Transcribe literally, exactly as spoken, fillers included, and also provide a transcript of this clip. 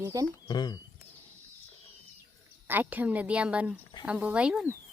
કે ને? હમ. આઠમ ને દી આંબાનું આંબો વાવ્યો ને.